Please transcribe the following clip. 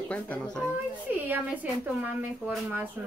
Cuéntanos ahí. Ay, sí, ya me siento más mejor, más.